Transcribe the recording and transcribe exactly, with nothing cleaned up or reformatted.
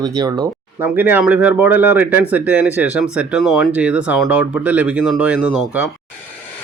ലഭിക്കുകയുള്ളൂ. നമുക്കിനി amplifier ബോർഡെല്ലാം return set ചെയ്തതിന് ശേഷം സെറ്റ് ഒന്ന് ഓൺ ചെയ്ത് സൗണ്ട് ഔട്ട്പുട്ട് ലഭിക്കുന്നുണ്ടോ എന്ന് നോക്കാം.